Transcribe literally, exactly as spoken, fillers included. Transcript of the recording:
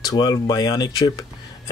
twelve Bionic chip.